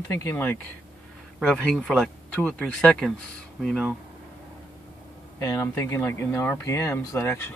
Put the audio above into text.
Thinking like revving for like 2 or 3 seconds, you know. And I'm thinking like in the RPMs that actually